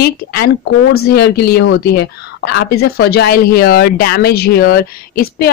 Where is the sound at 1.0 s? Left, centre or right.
Left.